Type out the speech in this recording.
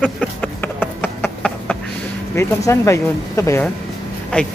Wait lang, saan ba yun? Ito ba yun? Ay,